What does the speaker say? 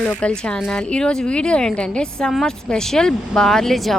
Local channel. ఈరోజు video ఏంటంటే summer special barley Java.